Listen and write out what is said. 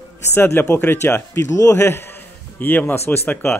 Все для покриття підлоги. Є в нас ось така.